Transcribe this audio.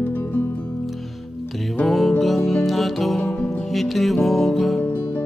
Тревога на то и тревога.